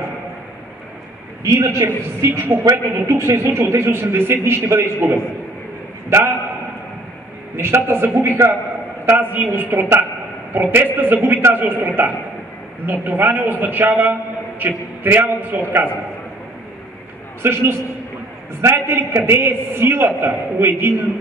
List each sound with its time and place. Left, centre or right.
1.4 s a man's voice: right
7.5 s a man's voice: right
17.4 s a man's voice: right